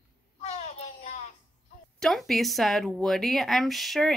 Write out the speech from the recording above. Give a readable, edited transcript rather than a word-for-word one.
Don't be sad, Woody. I'm sure